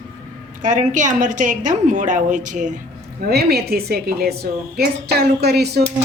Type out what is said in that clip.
કારણ કે આ મરચાં એકદમ મોડા હોય છે. હવે મેથી શેકી લેશું. ગેસ ચાલુ કરીશું.